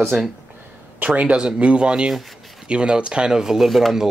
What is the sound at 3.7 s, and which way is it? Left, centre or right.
Speech, centre.